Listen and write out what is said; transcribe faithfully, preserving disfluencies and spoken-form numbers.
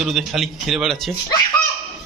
রোদে খালি খেলে বেড়াচ্ছে।